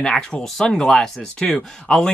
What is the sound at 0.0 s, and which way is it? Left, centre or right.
Speech, centre.